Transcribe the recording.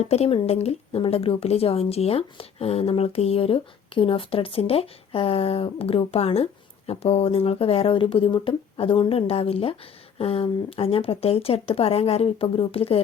താല്പര്യമുണ്ടെങ്കിൽ നമ്മളുടെ ഗ്രൂപ്പിൽ ജോയിൻ ചെയ്യാം. നമ്മൾക്ക് ഈ ഒരു ക്യൂൻ ഓഫ് ത്രെഡ്സിന്റെ ഗ്രൂപ്പാണ്. അപ്പോൾ നിങ്ങൾക്ക് വേറെ ഒരു ബുദ്ധിമുട്ടും അതുകൊണ്ട് ഉണ്ടാവില്ല. അത് ഞാൻ പ്രത്യേകിച്ച് എടുത്ത് പറയാൻ കാര്യം ഇപ്പോൾ ഗ്രൂപ്പിൽ.